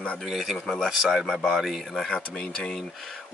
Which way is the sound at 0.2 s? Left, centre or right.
Centre.